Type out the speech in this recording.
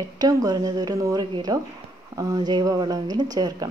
ഏറ്റവും കുറഞ്ഞത് ഒരു 100 കിലോ ജൈവവളമെങ്കിലും ചേർക്കണം.